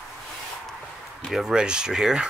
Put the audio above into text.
You have a register here.